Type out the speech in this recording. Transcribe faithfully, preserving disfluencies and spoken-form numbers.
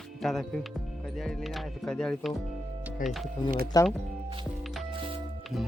તારા કદિયાળી લઈને આવ્યા છે. કદિયાળી તો કઈ તમને બતાવું.